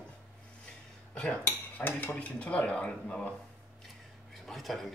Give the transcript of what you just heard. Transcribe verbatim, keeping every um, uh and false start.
Ach ja, eigentlich wollte ich den Teller ja halten, aber wieso mache ich das denn?